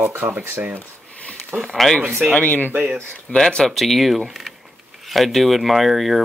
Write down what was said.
All Comic Sans. I mean, best. That's up to you. I do admire your